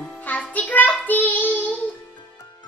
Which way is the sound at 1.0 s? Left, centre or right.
Left.